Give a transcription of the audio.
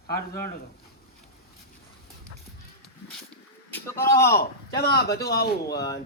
સારું જાણો તો. શું કરો હો? ચમ આ બધું આવું?